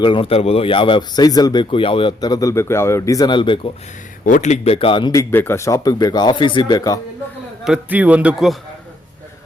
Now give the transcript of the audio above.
ನೋಡ್ತಾ ಇರ್ಬೋದು. ಯಾವ ಯಾವ ಸೈಜಲ್ಲಿ ಬೇಕು, ಯಾವ ಯಾವ ಥರದಲ್ಲಿ ಬೇಕು, ಯಾವ ಯಾವ ಡಿಸೈನಲ್ಲಿ ಬೇಕು, ಹೋಟ್ಲಿಗೆ ಬೇಕಾ, ಅಂಗಡಿಗೆ ಬೇಕಾ, ಶಾಪಿಗೆ ಬೇಕಾ, ಆಫೀಸಿಗೆ ಬೇಕಾ, ಪ್ರತಿಯೊಂದಕ್ಕೂ.